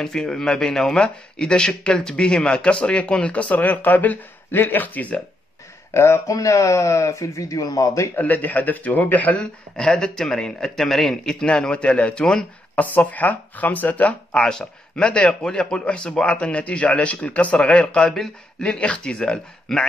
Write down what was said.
فيما بينهما، إذا شكلت بهما كسر يكون الكسر غير قابل للاختزال. قمنا في الفيديو الماضي الذي حذفته بحل هذا التمرين، التمرين 32 الصفحة 15. ماذا يقول؟ يقول احسب وأعطي النتيجة على شكل كسر غير قابل للاختزال. مع.